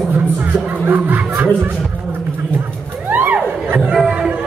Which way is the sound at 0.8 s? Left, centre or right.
Right.